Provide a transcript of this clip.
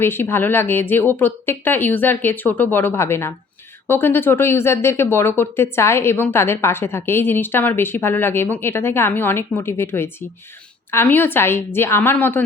বেশি ভালো লাগে যে ও প্রত্যেকটা ইউজারকে ছোট বড় ভাবে না, ও কিন্তু ছোট ইউজারদেরকে বড় করতে চায় এবং তাদের পাশে থাকে। এই জিনিসটা আমার বেশি ভালো লাগে এবং এটা থেকে আমি অনেক মোটিভেট হয়েছি। আমিও চাই যে আমার মতন।